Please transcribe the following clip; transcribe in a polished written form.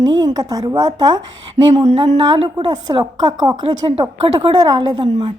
ఇంకా తర్వాత మేము ఉన్నన్నాళ్ళు కూడా అసలు ఒక్క కాక్రోచ్ అంటే ఒక్కటి కూడా రాలేదన్నమాట.